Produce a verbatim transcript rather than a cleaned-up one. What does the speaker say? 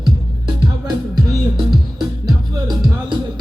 I write for real, not for the molly.